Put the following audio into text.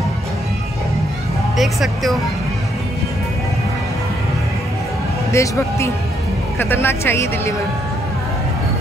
देख सकते हो देशभक्ति खतरनाक चाहिए दिल्ली में।